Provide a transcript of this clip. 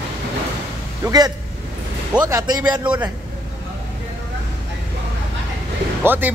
Chú Kiên, có cả ti ben luôn này. Có ti.